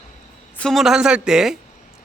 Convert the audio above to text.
21살 때.